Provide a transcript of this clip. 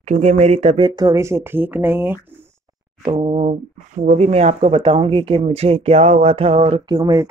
क्योंकि मेरी तबीयत थोड़ी सी ठीक नहीं है। तो वो भी मैं आपको बताऊंगी कि मुझे क्या हुआ था और क्यों मेरी।